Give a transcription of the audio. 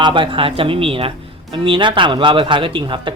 วาล์วบายพาสจะไม่มีนะ มันมีหน้าตาเหมือนวาล์วบายพาสก็จริงครับแต่